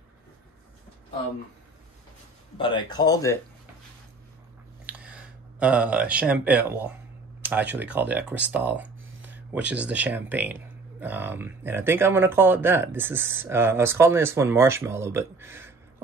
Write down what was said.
But I called it champagne. Well, I actually called it a Cristal, which is the champagne. And I think I'm gonna call it that. This is, I was calling this one marshmallow, but